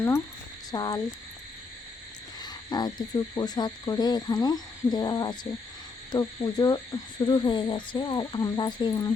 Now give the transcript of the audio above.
চাল কিছু প্রসাদ করে এখানে দেওয়া আছে। তো পুজো শুরু হয়ে গেছে আর আমরা সেই।